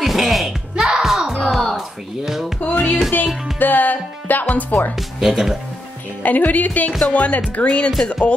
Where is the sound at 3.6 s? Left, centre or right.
Left.